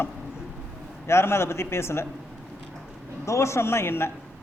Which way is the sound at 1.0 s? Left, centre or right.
Left.